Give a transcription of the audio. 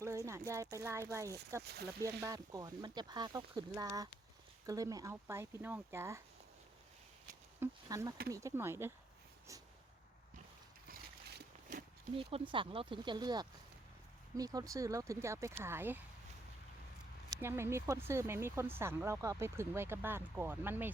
เลยนะยายไปลายไว้กับระเบียงบ้านก่อน มันจะพาเขาขึ้นลา ก็เลยไม่เอาไปพี่น้องจ๋า หันมาทางนี้จักหน่อยเด้อ มีคนสั่งเราถึงจะเลือก มีคนซื้อเราถึงจะเอาไปขาย ยังไม่มีคนซื้อไม่มีคนสั่งเราก็เอาไปผึ่งไว้กับบ้านก่อน มันไม่